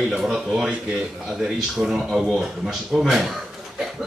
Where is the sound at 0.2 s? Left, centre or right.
Centre.